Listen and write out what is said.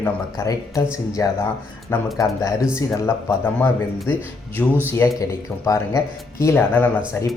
நம்ம கரெக்டாக செஞ்சால் தான் நமக்கு அந்த அரிசி நல்லா பதமாக வெந்து ஜூஸியாக கிடைக்கும். பாருங்கள், கீழே அனலை நான் சரி.